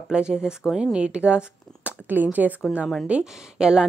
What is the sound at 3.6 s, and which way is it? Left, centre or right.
Speech, centre.